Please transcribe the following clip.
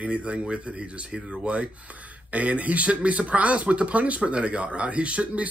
Anything with it. He just hid it away. And he shouldn't be surprised with the punishment that he got, right? He shouldn't be.